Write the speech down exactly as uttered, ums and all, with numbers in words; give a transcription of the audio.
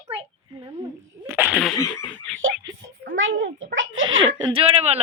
জোরে বলো।